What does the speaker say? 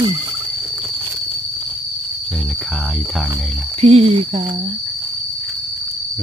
ใช่ละ ขาอยู่ทางใดล่ะ พี้ค่ะ